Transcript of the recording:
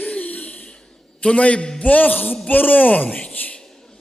То най Бог боронить.